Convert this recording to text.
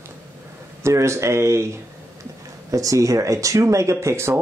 There is a, let's see here, a 2 megapixel.